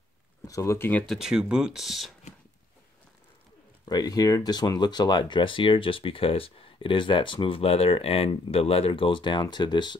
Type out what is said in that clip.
So looking at the two boots right here, this one looks a lot dressier just because it is that smooth leather and the leather goes down to this